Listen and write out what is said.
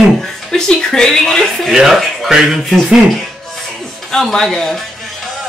Was she craving it or something? Yep, craving fufu. Oh my gosh.